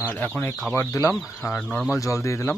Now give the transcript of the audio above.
আর এখন এই খাবার দিলাম আর নর্মাল জল দিয়ে দিলাম।